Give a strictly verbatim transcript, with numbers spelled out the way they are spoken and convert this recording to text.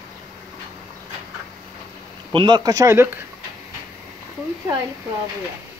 Bunlar kaç aylık? Bu üç aylık babuya.